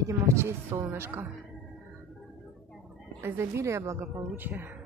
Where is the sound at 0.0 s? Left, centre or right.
Right.